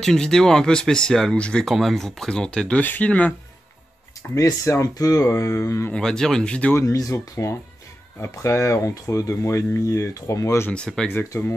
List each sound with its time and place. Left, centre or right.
0.0 s speech: centre
1.7 s speech: centre
2.8 s speech: left
4.4 s speech: left
5.9 s speech: centre
6.8 s speech: left
8.2 s speech: left
9.0 s speech: left
10.9 s speech: centre
11.3 s speech: left